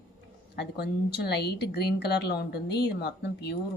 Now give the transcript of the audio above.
అది కొంచెం light green కలర్లో ఉంటుంది. ఇది మొత్తం ప్యూర్.